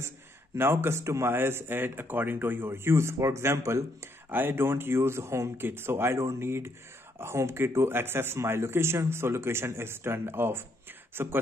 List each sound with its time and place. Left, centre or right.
0.6 s speech: right